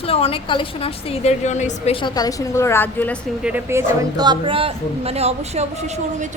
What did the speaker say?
অনেক কালেকশন আসছে ঈদের জন্য, স্পেশাল কালেকশনগুলো রাজ জুয়েলার্স লিমিটেডে পেয়ে যাবেন। তো আপনারা মানে অবশ্যই অবশ্যই শোরুমে।